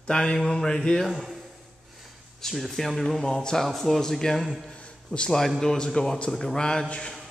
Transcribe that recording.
Dining room right here. This will be the family room, all tile floors again, with sliding doors that go out to the garage.